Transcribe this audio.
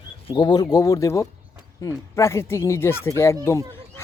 গোবর দেব, প্রাকৃতিক নির্যাস থেকে একদম।